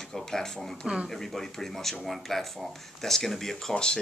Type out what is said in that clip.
Platform and putting everybody pretty much on one platform. That's going to be a cost